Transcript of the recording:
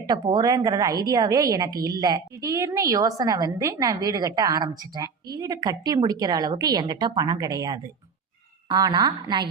கட்ட போகிறேங்கிறத ஐடியாவே எனக்கு இல்லை. திடீர்னு யோசனை வந்து நான் வீடு கட்ட ஆரம்பிச்சிட்டேன். வீடு கட்டி முடிக்கிற அளவுக்கு என்கிட்ட பணம் கிடையாது. ஆனால் நான்